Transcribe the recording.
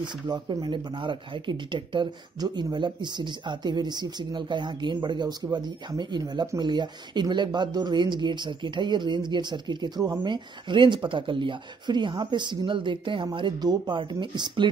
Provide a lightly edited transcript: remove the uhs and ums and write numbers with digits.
इस ब्लॉक पे मैंने बना रखा है कि डिटेक्टर जो इन्वेलप इस आते हुए रिसीव सिग्नल का यहाँ गेन बढ़ गया, उसके बाद हमें इन्वेलप मिल गया। इन्वेलप के बाद दो range gate circuit है, ये range gate circuit के थ्रू हमने रेंज पता कर लिया। फिर यहाँ पे सिग्नल देखते हैं हमारे दो पार्ट में स्प्लिट।